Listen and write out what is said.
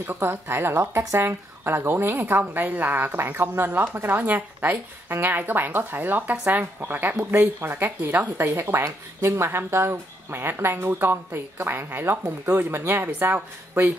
Có thể là lót cát sang hoặc là gỗ nén hay không? Đây là các bạn không nên lót mấy cái đó nha. Đấy, hàng ngày các bạn có thể lót cát sang hoặc là cát bút đi hoặc là cát gì đó thì tùy theo các bạn. Nhưng mà hamster mẹ nó đang nuôi con thì các bạn hãy lót mùn cưa giùm mình nha. Vì sao? Vì